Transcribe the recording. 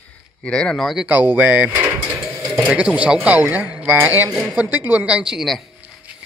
Thì đấy là nói cái cầu về cái thùng 6 cầu nhá. Và em cũng phân tích luôn các anh chị này.